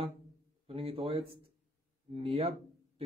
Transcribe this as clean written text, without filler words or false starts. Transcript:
Bringe ich da jetzt mehr.